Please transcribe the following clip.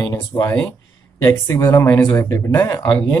Minus y, எக்ஸுக்கு பதிலாக minus Y apply பண்ணேன். அகைன்.